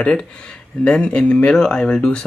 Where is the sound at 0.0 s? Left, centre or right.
Centre.